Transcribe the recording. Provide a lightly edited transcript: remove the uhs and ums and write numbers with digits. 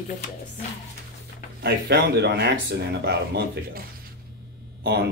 Get this. I found it on accident about a month ago on